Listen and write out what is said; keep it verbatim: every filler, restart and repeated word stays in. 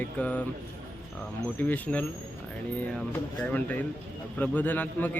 एक मोटिवेशनल आणि अम, काय म्हणता येईल, प्रबोधनात्मक.